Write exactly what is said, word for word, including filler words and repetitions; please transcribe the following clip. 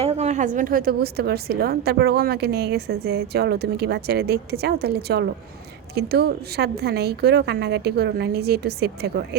যাই হোক, আমার হাজব্যান্ড হয়তো বুঝতে পারছিল, তারপর ও আমাকে নিয়ে গেছে যে চলো, তুমি কি বাচ্চারা দেখতে চাও, তাহলে চলো, কিন্তু সাবধানে ই করো, কান্নাকাটি করো না, নিজে একটু সেফ থেকো।